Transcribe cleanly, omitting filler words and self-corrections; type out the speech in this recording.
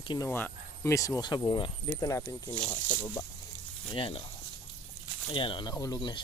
Kinuha mismo sa bunga. Dito natin kinuha sa baba. Ayan o. Ayan o, nahulog na siya.